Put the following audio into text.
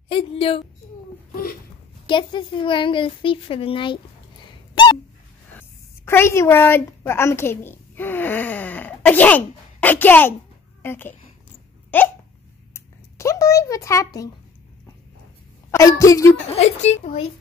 Hello. Guess this is where I'm gonna sleep for the night. Crazy world where I'm a caveman. Again! Again! Okay. Eh? Can't believe what's happening. I give you.